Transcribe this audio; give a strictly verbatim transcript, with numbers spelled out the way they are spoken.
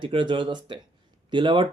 तिकडे जळत असते. तिला वाटतं.